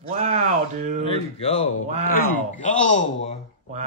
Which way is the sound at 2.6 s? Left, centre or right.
Left.